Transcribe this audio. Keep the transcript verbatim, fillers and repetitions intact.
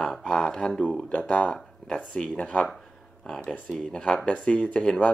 พาท่านดู Data C นะครับ C นะครับ C จะเห็นว่า